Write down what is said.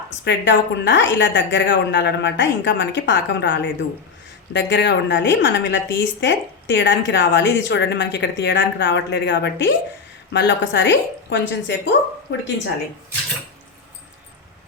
Spread అవ్వకుండా ఇలా దగ్గరగా ఉండాలన్నమాట. ఇంకా మనకి పాకం రాలేదు, దగ్గరగా ఉండాలి. మనం ఇలా తీస్తే తీయడానికి రావాలి. ఇది చూడండి, మనకి ఇక్కడ తీయడానికి రావట్లేదు కాబట్టి మళ్ళీ ఒకసారి కొంచెం సేపు ఉడికించాలి.